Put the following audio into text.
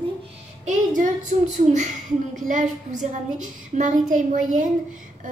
Et de Tsum Tsum. Donc là, je vous ai ramené Marie taille moyenne.